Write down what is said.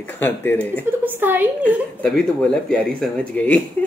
खाते रहे। इसमें तो कुछ था ही नहीं। तभी तो बोला प्यारी समझ गई।